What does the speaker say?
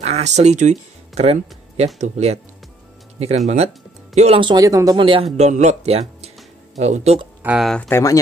Asli cuy, keren ya, tuh lihat. Ini keren banget. Yuk langsung aja teman-teman ya, download ya untuk temanya.